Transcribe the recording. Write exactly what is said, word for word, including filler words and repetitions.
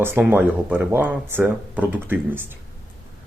Основна його перевага – це продуктивність.